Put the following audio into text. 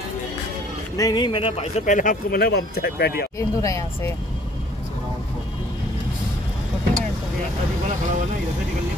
नहीं, मैंने भाई से पहले आपको मतलब आप बैठिए। कितनी दूर है यहाँ से? 40 minutes हो गए। अभी वाला खड़ा हुआ ना, इधर से निकलने।